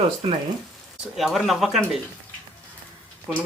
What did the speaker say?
వస్తున్నాయి. సో ఎవరు నవ్వకండి. పునుగులు.